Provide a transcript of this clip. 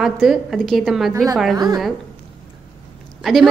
பார்த்து அதுக்கேற்ற மாதிரி பழகுங்க. அதே.